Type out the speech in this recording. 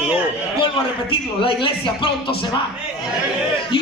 Vuelvo a repetirlo, la iglesia pronto se va. Y